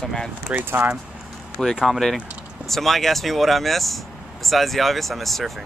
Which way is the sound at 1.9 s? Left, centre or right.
Centre.